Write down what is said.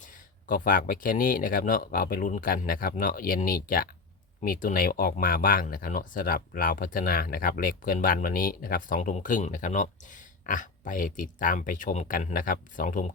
ก็ฝากไปแค่นี้นะครับเนาะเอาไปลุ้นกันนะครับเนาะเย็นนี้จะ มีตัวไหนออกมาบ้างนะครับเนาะสำหรับลาวพัฒนานะครับเลขเพื่อนบ้านวันนี้นะครับ2 ทุ่มครึ่งนะครับเนาะ อ่ะไปติดตามไปชมกันนะครับ2 ทุ่ม